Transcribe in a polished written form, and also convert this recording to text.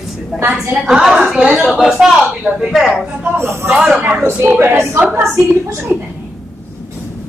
Άντζελα, Το ένα το χρωστάω δηλαδή. Βεβαίως. Κατάλαβα. Το δικό μου ταξίδι πόσο ήτανε;